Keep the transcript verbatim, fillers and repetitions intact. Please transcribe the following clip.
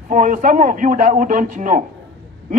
For some of you that who don't know,